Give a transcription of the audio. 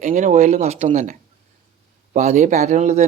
എങ്ങനെ പോയാലും നഷ്ടം തന്നെ. അപ്പോൾ അതേ പാറ്റേണിൽ.